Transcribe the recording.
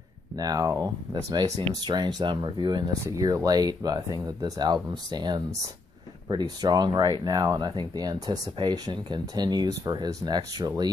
Now, this may seem strange that I'm reviewing this a year late, but I think that this album stands pretty strong right now, and I think the anticipation continues for his next release.